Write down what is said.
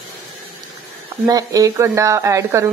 मैं एक अंडा ऐड करूँगी।